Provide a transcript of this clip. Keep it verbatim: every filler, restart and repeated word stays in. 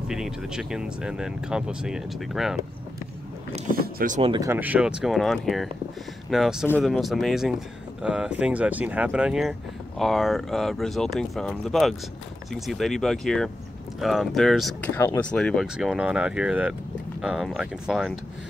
Feeding it to the chickens and then composting it into the ground. So I just wanted to kind of show what's going on here. Now, some of the most amazing uh, things I've seen happen on here are uh, resulting from the bugs. So you can see ladybug here. Um, there's countless ladybugs going on out here that um, I can find.